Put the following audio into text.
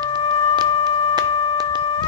(no speech)